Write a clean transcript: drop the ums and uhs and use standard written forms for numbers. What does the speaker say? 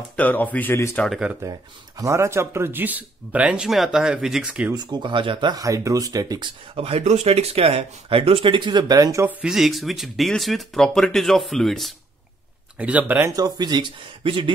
Chapter officially start करते हैं। हमारा चैप्टर जिस ब्रांच में आता है फिजिक्स के, उसको कहा जाता है हाइड्रोस्टैटिक्स। अब हाइड्रोस्टैटिक्स क्या है? Hydrostatics is a branch of physics which deals with properties of fluids. It is a branch of physics which